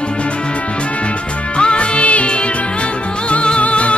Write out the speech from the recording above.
Ayrılık.